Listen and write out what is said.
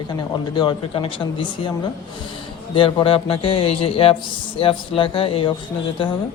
এখানে already wifi connection দিছি আমরা। দেওয়ার পরে আপনাকে এই যে অ্যাপস লেখা এই অপশনে যেতে হবে।